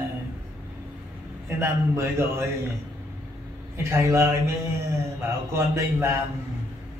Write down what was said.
Cái năm vừa rồi cái thầy Lợi mới bảo con đây làm.